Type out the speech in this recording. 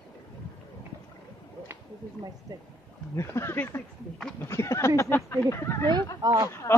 This is my stick. 360. 360. See? Oh.